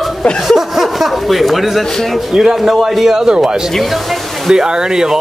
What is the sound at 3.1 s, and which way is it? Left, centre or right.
A man's voice, centre.